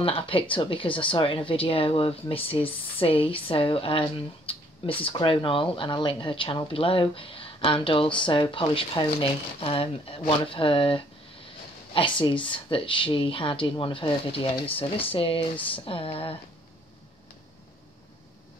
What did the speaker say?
That I picked up because I saw it in a video of Mrs. C, so Mrs. Cronal, and I'll link her channel below, and also Polish Pony, one of her S's that she had in one of her videos. So this is